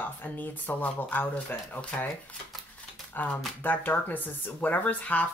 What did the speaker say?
And needs to level out of it, okay? That darkness is whatever's happening.